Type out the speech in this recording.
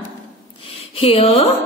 Here.